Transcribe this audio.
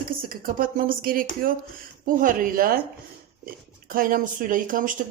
Sıkı sıkı kapatmamız gerekiyor. Buharıyla, kaynamış suyla yıkamıştık.